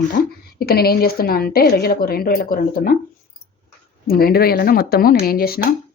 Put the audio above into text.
ఇక నేను ఏం చేస్తున్నా అంటే రొయ్యల కూర, ఎండు రొయ్యల కూర వండుతున్నా. ఇంకా ఎండు రొయ్యలను మొత్తము నేను ఏం చేసిన.